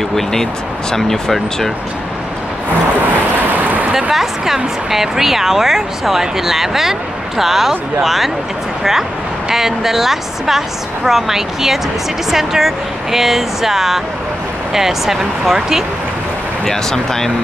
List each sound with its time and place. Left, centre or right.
0.1 s speech: centre
3.3 s vehicle: right
3.9 s a woman's voice: centre
9.5 s a woman's voice: centre
16.6 s speech: centre